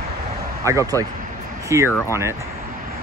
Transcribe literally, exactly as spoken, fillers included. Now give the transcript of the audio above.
I go up to like here on it.